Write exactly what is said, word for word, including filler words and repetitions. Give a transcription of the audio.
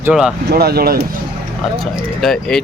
জোড়া? জোড়া জোড়া। আচ্ছা, এটা।